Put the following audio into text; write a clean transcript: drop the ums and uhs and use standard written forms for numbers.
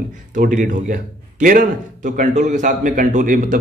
तो वो डिलीट हो गया। क्लियर है ना। तो कंट्रोल के साथ में कंट्रोल ए मतलब।